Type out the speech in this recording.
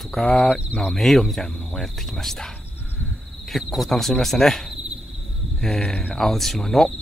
とか、まあ、迷路みたいなものをやってきました。結構楽しみましたね。淡路島の。